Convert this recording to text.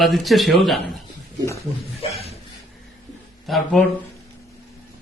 দিচ্ছে সেও জানে না। তারপর।